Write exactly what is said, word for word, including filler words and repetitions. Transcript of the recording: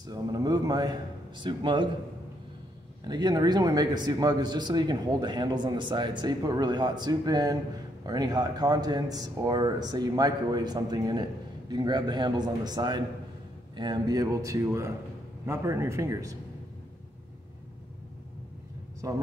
So I'm gonna move my soup mug. And again, the reason we make a soup mug is just so you can hold the handles on the side. Say you put really hot soup in, or any hot contents, or say you microwave something in it, you can grab the handles on the side and be able to uh, not burn your fingers. So I'm